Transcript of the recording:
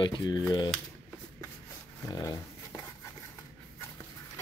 Like your.